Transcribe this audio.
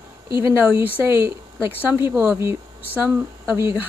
Even though you say, like, some of you